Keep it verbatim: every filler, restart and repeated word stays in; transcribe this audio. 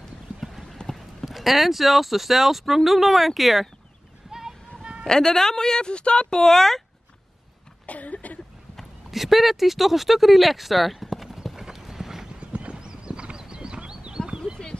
En zelfs de stijlsprong. Doe hem nog maar een keer. En daarna moet je even stappen hoor. Die Spirit die is toch een stuk relaxter.